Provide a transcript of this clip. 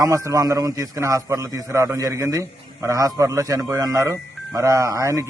గ్రామస్తులు అందరం తీసుకుని హాస్పిటల్ తీసుకురావడం జరిగింది. మరి హాస్పిటల్లో చనిపోయి ఉన్నారు. మరి ఆయనకి.